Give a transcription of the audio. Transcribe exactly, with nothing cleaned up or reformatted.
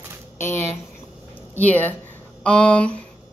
And yeah, um.